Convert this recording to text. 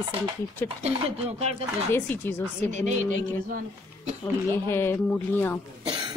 किस्म की चटनी देसी चीज़ों से बनी हुई है। और ये है मूलियाँ।